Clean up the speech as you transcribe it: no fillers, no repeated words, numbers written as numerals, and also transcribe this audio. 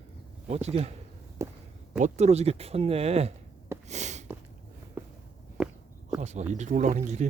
멋지게 멋들어지게 폈네. 가서 이리로 올라가는 길이.